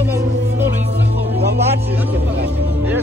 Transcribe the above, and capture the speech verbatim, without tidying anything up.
Zobaczysz.